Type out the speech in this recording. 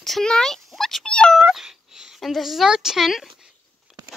Tonight, which we are. And this is our tent.